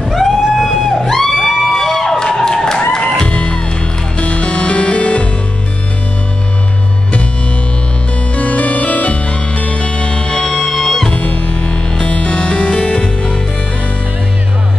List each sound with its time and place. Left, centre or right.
0.0 s music: centre
2.3 s a sound: centre
3.3 s music: left
8.4 s music: left
11.1 s music: left
11.7 s music: left
12.1 s music: left